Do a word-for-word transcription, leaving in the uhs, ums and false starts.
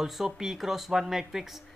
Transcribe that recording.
Also P cross one matrix.